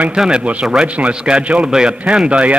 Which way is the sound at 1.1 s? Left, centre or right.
Right.